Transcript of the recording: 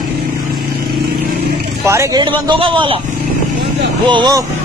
सारे गेट बंद होगा वो वाला, वो।